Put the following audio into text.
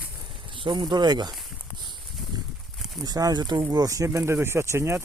Co mu dolega? Myślałem, że to urośnie, będę doświadczenia.